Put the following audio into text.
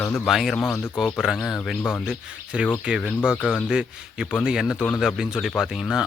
வந்து பயங்கரமாக வந்து கோவப்படுறாங்க வெண்பா வந்து. சரி ஓகே, வெண்பாக்கை வந்து இப்போ வந்து என்ன தோணுது அப்படின்னு சொல்லி பார்த்தீங்கன்னா,